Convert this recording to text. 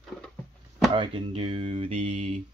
I can do the